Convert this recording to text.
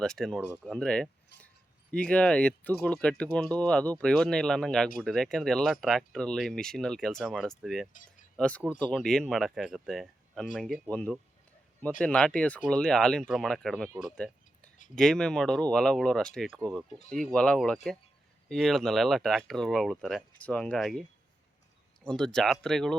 ಅಷ್ಟೇ ನೋಡಬೇಕು. ಅಂದರೆ ಈಗ ಎತ್ತುಗಳು ಕಟ್ಟಿಕೊಂಡು ಅದು ಪ್ರಯೋಜನ ಇಲ್ಲ ಅನ್ನಂಗೆ ಆಗ್ಬಿಟ್ಟಿದೆ. ಯಾಕೆಂದರೆ ಎಲ್ಲ ಟ್ರ್ಯಾಕ್ಟ್ರಲ್ಲಿ, ಮಿಷಿನಲ್ಲಿ ಕೆಲಸ ಮಾಡಿಸ್ತೀವಿ. ಹಸ್ಗಳು ತೊಗೊಂಡು ಏನು ಮಾಡೋಕ್ಕಾಗತ್ತೆ ಅನ್ನಂಗೆ ಒಂದು. ಮತ್ತು ನಾಟಿ ಹಸುಗಳಲ್ಲಿ ಹಾಲಿನ ಪ್ರಮಾಣ ಕಡಿಮೆ ಕೊಡುತ್ತೆ. ಗೇಮೆ ಮಾಡೋರು ಹೊಲ ಉಳೋರು ಅಷ್ಟೇ ಇಟ್ಕೋಬೇಕು. ಈಗ ಹೊಲ ಉಳೋಕ್ಕೆ ಹೇಳಿದ್ನಲ್ಲ, ಎಲ್ಲ ಟ್ರ್ಯಾಕ್ಟ್ರಲ್ಲಿ ಹೊಲ ಉಳ್ತಾರೆ. ಸೊ ಹಂಗಾಗಿ ಒಂದು ಜಾತ್ರೆಗಳು.